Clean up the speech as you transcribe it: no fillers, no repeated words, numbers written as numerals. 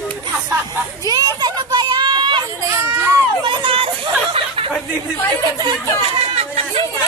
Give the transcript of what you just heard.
Jigs, ano ba yan? Ano na yan, Jigs? Palitan! Panlibre.